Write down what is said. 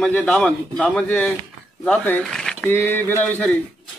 म्हणजे धामण जे जात आहे ती बिनाविषारी.